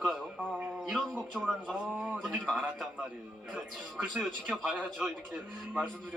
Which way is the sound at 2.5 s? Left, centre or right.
Centre.